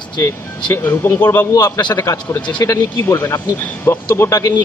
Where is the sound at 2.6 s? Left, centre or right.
Left.